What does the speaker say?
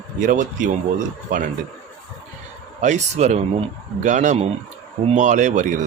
29:12. ஐஸ்வர்யமும் கனமும் உம்மாலே வருகிறது.